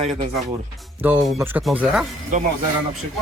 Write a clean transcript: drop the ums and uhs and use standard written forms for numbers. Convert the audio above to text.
Jeden zawór. Do na przykład Mausera? Do Mausera na przykład.